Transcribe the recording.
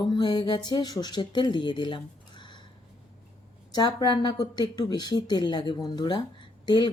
হয়ে গেছে, সর্ষের তেল দিয়ে দিলাম। চাপ রান্না করতে একটু বেশি তেল লাগে বন্ধুরা। তেল।